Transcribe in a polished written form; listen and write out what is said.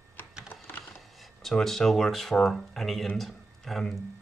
So it still works for any int. And